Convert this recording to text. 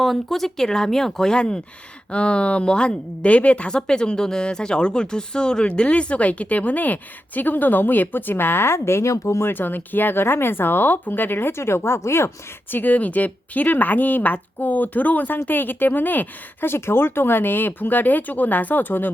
꼬집기를 하면 거의 한 4배, 5배 정도는 사실 얼굴 두수를 늘릴 수가 있기 때문에 지금도 너무 예쁘지만 내년 봄을 저는 기약을 하면서 분갈이를 해주려고 하고요. 지금 이제 비를 많이 맞고 들어온 상태이기 때문에 사실 겨울 동안에 분갈이 해주고 나서 저는